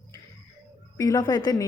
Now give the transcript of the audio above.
Peel off అయితే.